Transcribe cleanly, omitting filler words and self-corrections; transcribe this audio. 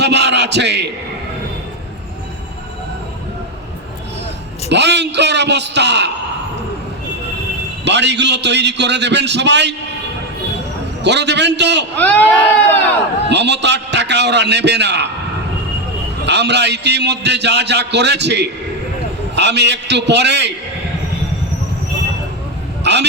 সবার আছে। ভয়ঙ্কর অবস্থা। বাড়িগুলো তৈরি করে দেবেন সবাই, করে দেবেন তো? মমতার টাকা ওরা নেবে না। আমরা ইতিমধ্যে যা যা করেছি, আমি একটু পরে আমি।